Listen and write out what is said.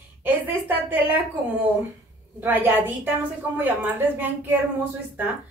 Es de esta tela como rayadita, no sé cómo llamarles. Vean qué hermoso está.